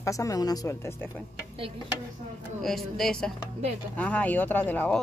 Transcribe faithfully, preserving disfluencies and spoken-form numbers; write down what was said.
Pásame una suelta, Estefan. Es de esa. De esta. Ajá, y otra de la otra.